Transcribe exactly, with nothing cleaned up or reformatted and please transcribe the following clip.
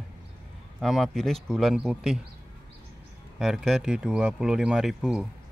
Amabilis bulan putih, harga di dua puluh lima ribu.